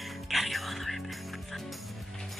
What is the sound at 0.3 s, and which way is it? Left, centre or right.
Music, centre.